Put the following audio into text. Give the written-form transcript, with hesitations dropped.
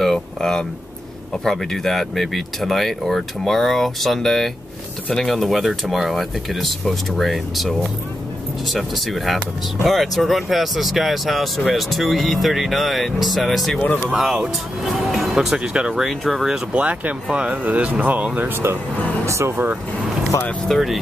So I'll probably do that maybe tonight or tomorrow, Sunday, depending on the weather tomorrow. I think it is supposed to rain, so we'll just have to see what happens. All right, so we're going past this guy's house who has two E39s, and I see one of them out. Looks like he's got a Range Rover. He has a black M5 that isn't home. There's the silver 530.